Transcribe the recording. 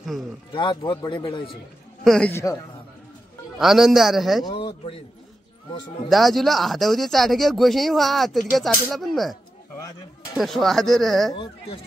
रात बहुत बढिया बेला छ। आनन्द आ रहा है। बहुत बढ़िया मौसम। दाजुलाई हातौदी चाटेके गोसाइ हुआ त्यतिकै चाटेला पनि मा स्वाद रहे।